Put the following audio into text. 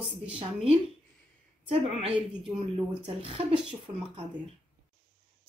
بيشاميل. تابعوا معايا الفيديو من الأول حتى الآخر باش تشوفوا المقادير.